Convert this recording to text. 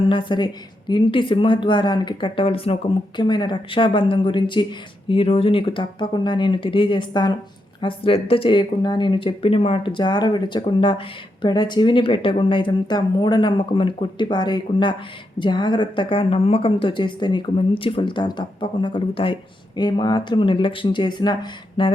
సరే ఇంటి సింహద్వారానికి కట్టవలసిన ఒక ముఖ్యమైన రక్షాబంధం గురించి ఈరోజు నీకు తప్పకుండా నేను తెలియజేస్తాను. అశ్రద్ధ చేయకుండా, నేను చెప్పిన మాట జార విడచకుండా, పెడ చెవిని పెట్టకుండా, ఇదంతా మూఢనమ్మకం అని కొట్టి పారేయకుండా జాగ్రత్తగా నమ్మకంతో చేస్తే నీకు మంచి ఫలితాలు తప్పకుండా కలుగుతాయి. ఏమాత్రము నిర్లక్ష్యం చేసినా.